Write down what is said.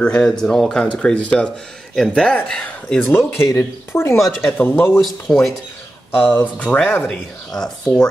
Heads and all kinds of crazy stuff. And that is located pretty much at the lowest point of gravity for